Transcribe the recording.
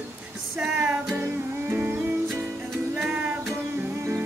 7 moons, 11 moons.